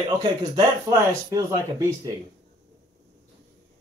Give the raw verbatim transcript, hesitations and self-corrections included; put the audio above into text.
Okay, because that flash feels like a bee sting.